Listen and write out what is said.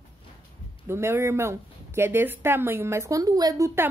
Do meu irmão, que é desse tamanho, mas quando é do tamanho.